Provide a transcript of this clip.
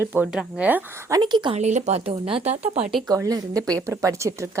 போடுறாங்க. அன்னைக்கு காலையில் பார்த்தோன்னா தாத்தா பாட்டி கொல்ல இருந்து பேப்பர் படிச்சிட்டு இருக்காங்க.